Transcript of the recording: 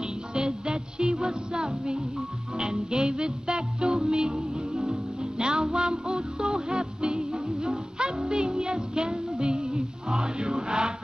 She said that she was sorry and gave it back to me. Now I'm oh so happy, happy as can be. Are you happy?